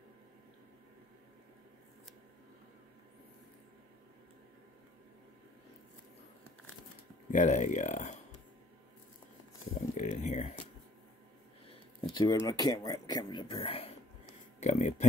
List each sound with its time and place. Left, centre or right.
7.2 s speech: left
9.9 s a sound: left
12.1 s speech: centre